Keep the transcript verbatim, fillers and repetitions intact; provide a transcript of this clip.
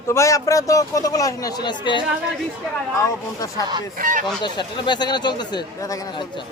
তো ভাই, আপনারা তো কতগুলো হাঁস নিয়ে আসছেন আজকে? তাও পঞ্চাশ ষাট পিস। পঞ্চাশ ষাট। এটা বেচা কেনা চলতেছে? বেচা কেনা। আচ্ছা।